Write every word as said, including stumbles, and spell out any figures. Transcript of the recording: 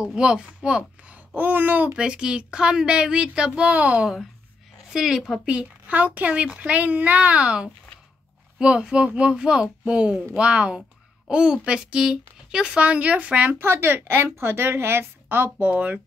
Woof, woof. Oh no, Pesky, come back with the ball. Silly puppy, how can we play now? Woof, woof, woof, woof. Oh, wow. Oh, Pesky, you found your friend Puddle, and Puddle has a ball.